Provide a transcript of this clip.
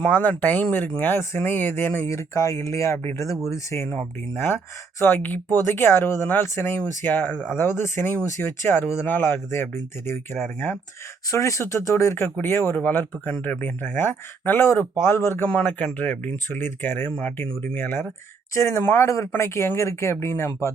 மாதம் டைம் இருக்குங்க. சினை ஏதேனும் இருக்கா இல்லையா அப்படின்றது உறுதி செய்யணும் அப்படின்னா, ஸோ இப்போதைக்கு 60 நாள் சினை ஊசி, அதாவது சினை ஊசி வச்சு 60 நாள் ஆகுது அப்படின்னு தெரிவிக்கிறாருங்க. சுழி சுத்தத்தோடு இருக்கக்கூடிய ஒரு வளர்ப்பு கன்று அப்படின்றாங்க. நல்ல ஒரு பால் வர்க்கமான கன்று அப்படின்னு சொல்லியிருக்காரு மாட்டின் உரிமையாளர். சரி, இந்த மாடு விற்பனைக்கு எங்கே இருக்குது அப்படின்னு நம்ம